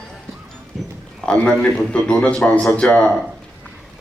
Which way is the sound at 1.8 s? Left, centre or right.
Centre.